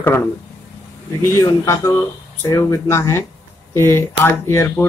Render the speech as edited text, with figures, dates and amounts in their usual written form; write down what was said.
प्रकरण में। देखिए जी, उनका तो सहयोग इतना है कि आज एयरपोर्ट।